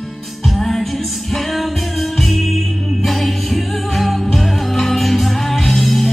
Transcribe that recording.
I just can't believe that you were mine.